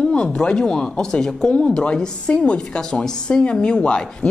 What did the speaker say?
Um Android One, ou seja, com um Android sem modificações, sem a MIUI. E